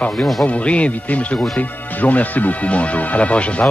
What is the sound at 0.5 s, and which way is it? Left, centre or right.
Speech, left.